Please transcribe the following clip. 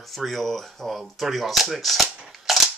30-06.